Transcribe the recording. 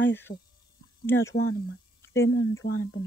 맛있어. 내가 좋아하는 맛. 레몬 좋아하는 분.